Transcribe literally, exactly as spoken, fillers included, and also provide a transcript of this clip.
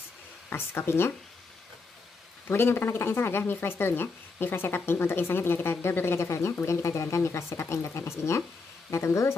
Pas copy-nya. Kemudian yang pertama kita install adalah Mi Flash Tool-nya, Mi Flash Setup Inc. Untuk installnya tinggal kita double klik aja filenya, kemudian kita jalankan Mi Flash Setup Inc dot M S I-nya. Kita tunggu.